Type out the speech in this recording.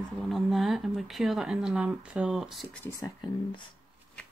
One on there, and we cure that in the lamp for 60 seconds.